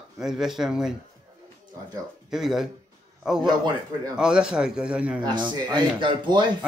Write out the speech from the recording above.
May the best man win. I don't. Here we go. Oh, you don't want it. Put it down. Oh, that's how it goes. I know. That's it. There you go, boy.